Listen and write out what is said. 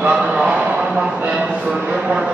ドアが閉まります。